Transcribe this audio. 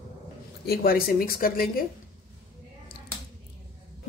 एक बार इसे मिक्स कर लेंगे।